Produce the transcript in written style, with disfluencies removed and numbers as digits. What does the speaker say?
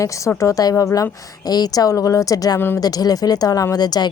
ছোট, তাই ভাবলাম এই চাউলগুলো হচ্ছে ড্রামের মধ্যে ঢেলে ফেলে, তাহলে আমাদের জায়গা।